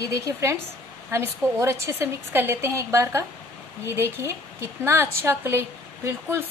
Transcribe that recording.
ये देखिए फ्रेंड्स, हम इसको और अच्छे से मिक्स कर लेते हैं एक बार का। ये देखिए कितना अच्छा क्ले, बिल्कुल।